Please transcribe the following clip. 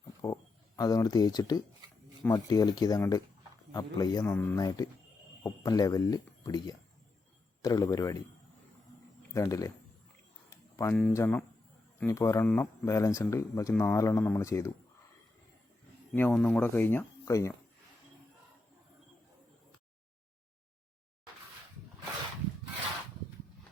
അപ്പോൾ അതങ്ങോട്ട് തേച്ചിട്ട് മട്ടി കലക്കി ഇതങ്ങോട്ട് അപ്ലൈ ചെയ്യുക. നന്നായിട്ട് ഒപ്പം ലെവലിൽ പിടിക്കുക. ഇത്രയുള്ള പരിപാടി. ഇതുണ്ടല്ലേ? അപ്പം 5 എണ്ണം, ഇനിയിപ്പോൾ ഒരെണ്ണം ബാലൻസ് ഉണ്ട്, ബാക്കി 4 എണ്ണം നമ്മൾ ചെയ്തു. ഇനി ഒന്നും കൂടെ കഴിഞ്ഞാൽ കഴിഞ്ഞു.